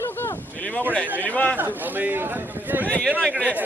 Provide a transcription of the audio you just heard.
निलिमा कुठे आहे? निलिमा, ये ना इकडे.